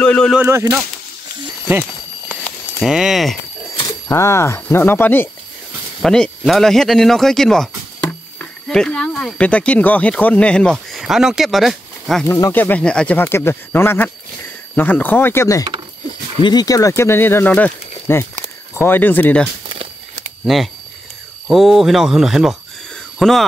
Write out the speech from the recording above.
ລວຍ ລວຍ ລວຍ ລວຍ ພີ່ນ້ອງ ນີ້ ນີ້ ນ້ອງປານີ້ ປານີ້ ແລ້ວເຫັດອັນນີ້ນ້ອງເຄີຍກິນບໍ່? ເຫັດຫຍັງອ້າຍ? ເປັນຕາກິນກໍເຫັດຂົນ ນີ້ເຫັນບໍ່? ນ້ອງເກັບເອົາເດີ ນ້ອງເກັບໄປ ນີ້ ອ້າຍຈະພາເກັບເດີ ນ້ອງນັ່ງຫັ້ນ ນ້ອງຫັ້ນ ຄ່ອຍເກັບນີ້ ວິທີເກັບແລ້ວເກັບໃນນີ້ເດີນ້ອງເດີ ນີ້ ຄ່ອຍດຶງຊິນີ້ເດີ ນີ້ ໂອ້ ພີ່ນ້ອງ ເຫັນບໍ່? ເຫັນບໍ່?